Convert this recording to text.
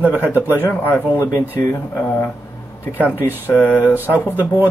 Never had the pleasure. I've only been to countries south of the border.